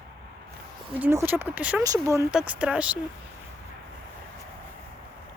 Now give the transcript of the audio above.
Вдіну хоча б капюшон, щоб було не так страшно.